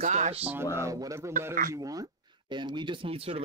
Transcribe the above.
Gosh. On whatever letter you want, and we just need sort of.